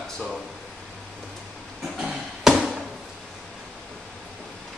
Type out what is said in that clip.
So.